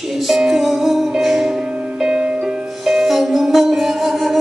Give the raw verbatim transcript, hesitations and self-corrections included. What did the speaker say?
She's gone. I love my life.